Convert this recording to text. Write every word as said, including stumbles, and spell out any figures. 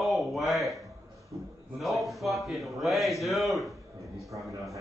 Way. No fucking way, dude. Yeah, he's probably not.